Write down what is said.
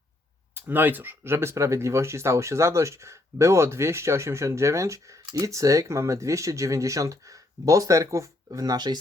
No i cóż, żeby sprawiedliwości stało się zadość, było 289 i cyk, mamy 290 boosterków w naszej.